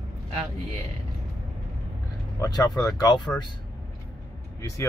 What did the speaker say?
Oh, yeah. Watch out for the golfers. If you see